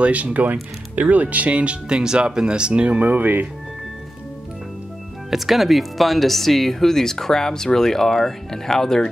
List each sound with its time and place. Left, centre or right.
0.0 s speech: right
3.0 s speech: right
5.3 s speech: centre